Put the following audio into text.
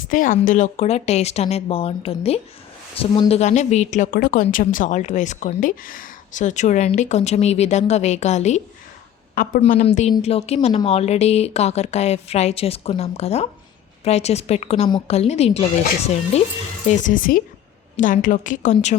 అందులో కూడా టేస్ట్ అనేది బాగుంటుంది. సో ముందుగానే వీటిలో కూడా కొంచెం సాల్ట్ వేసుకోండి. సో చూడండి, కొంచెం ఈ విధంగా వేగాలి. అప్పుడు మనం దీంట్లోకి మనం ఆల్రెడీ కాకరకాయ ఫ్రై చేసుకున్నాం కదా, ఫ్రై చేసి పెట్టుకున్న ముక్కల్ని దీంట్లో వేసేసేయండి. వేసేసి దాంట్లోకి కొంచెం.